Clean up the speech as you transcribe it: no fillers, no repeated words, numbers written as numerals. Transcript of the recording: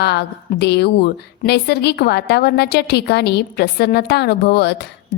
बाग, देऊळ, नैसर्गिक वातावरणाच्या ठिकाणी प्रसन्नता अनुभवत.